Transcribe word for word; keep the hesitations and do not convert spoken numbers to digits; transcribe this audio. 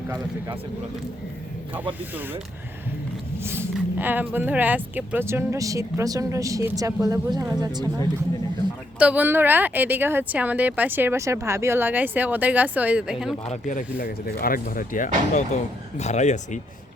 গাছ আছে, গাছের গোড়াতে খাবার দিতে হবে। বন্ধুরা, আজকে প্রচন্ড শীত, প্রচন্ড শীত, যা বলে বোঝানো যাচ্ছে না। তো বন্ধুরা, এদিকে হচ্ছে আমাদের পাশের বাসার ভাবিও লাগাইছে, ওদের গাছও এই যে দেখেন। ভাড়াটিয়ারা কি লাগাইছে দেখো, আরেক ভাড়াটিয়া, আমরাও তো ভাড়াই আছি।